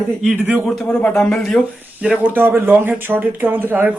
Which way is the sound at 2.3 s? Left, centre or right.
Right.